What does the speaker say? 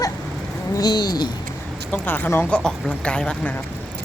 นี่ ต้องพาน้องก็ออกกำลังกายบ้างนะครับ